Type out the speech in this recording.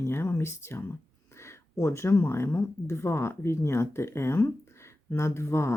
Міняємо місцями. Отже, маємо 2 відняти m на 2.